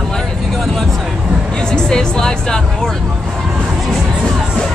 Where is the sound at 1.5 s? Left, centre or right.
Centre.